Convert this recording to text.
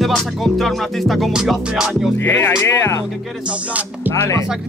Te vas a encontrar un artista como yo hace años? Yeah. ¿Qué quieres hablar? Dale. Vas a